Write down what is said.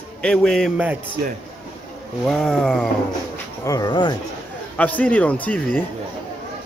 Ewe mat. Yeah. Wow. All right. I've seen it on TV. Yeah.